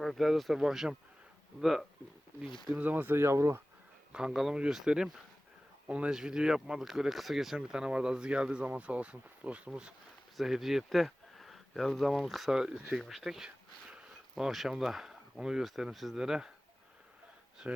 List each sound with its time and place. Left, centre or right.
0.0 s speech: centre
2.7 s speech: right
4.1 s speech: centre
10.3 s speech: centre